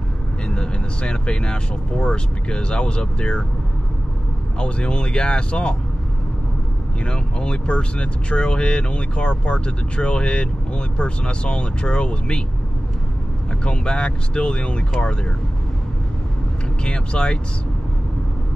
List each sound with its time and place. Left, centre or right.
0.5 s speech: left
4.6 s speech: left
7.1 s speech: left
13.7 s speech: left
16.8 s speech: left